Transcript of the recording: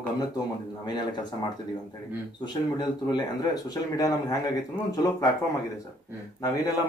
ಗಮನಕ್ಕೆ ತೊಗೊಂಬಂದಿದ್ವಿ ನಾವೇನೆಲ್ಲ ಕೆಲಸ ಮಾಡ್ತಿದೀವಿ ಅಂತ ಹೇಳಿ. ಸೋಷಿಯಲ್ ಮೀಡಿಯಾ ಥ್ರೂಲೆ, ಅಂದ್ರೆ ಸೋಷಿಯಲ್ ಮೀಡಿಯಾ ನಮ್ಗೆ ಹೆಂಗಾಗೈತೆ ಅಂದ್ರೆ ಒಂದು ಚಲೋ ಪ್ಲಾಟ್ಫಾರ್ಮ್ ಆಗಿದೆ ಸರ್. ನಾವೇನೆಲ್ಲ.